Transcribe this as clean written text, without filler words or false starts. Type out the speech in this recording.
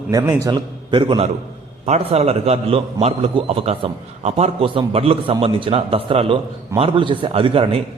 నిర్ణయించాలని పేర్కొన్నారు. పాఠశాలల రికార్డుల్లో మార్పులకు అవకాశం. అపార్ కోసం బడులకు సంబంధించిన దస్త్రాల్లో మార్పులు చేసే అధికారాన్ని.